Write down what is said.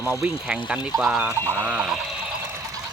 มาวิ่งแข่งกันดีกว่า มา